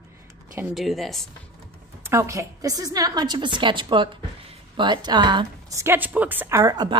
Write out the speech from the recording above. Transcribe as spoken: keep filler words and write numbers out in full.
can do this. Okay, this is not much of a sketchbook, but uh, sketchbooks are about